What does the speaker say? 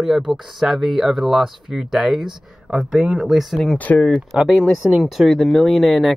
Audiobook savvy over the last few days. I've been listening to The Millionaire Next.